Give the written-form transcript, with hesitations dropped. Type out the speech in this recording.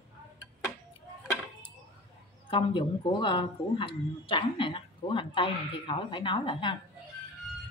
Công dụng của củ hành trắng này, củ hành tây này thì khỏi phải nói rồi ha.